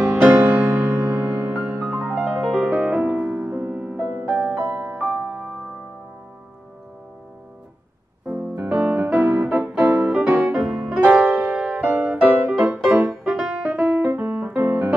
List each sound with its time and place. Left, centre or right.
0.2 s music: right
2.5 s music: centre
4.6 s music: centre
4.8 s music: centre
8.3 s music: right
8.6 s keyboard: centre
10.0 s music: centre
11.2 s music: right
14.1 s piano: right